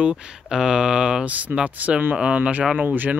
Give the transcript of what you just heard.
Snad jsem na žádnou ženu.